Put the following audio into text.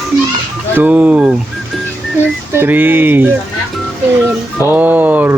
2, 3, 4.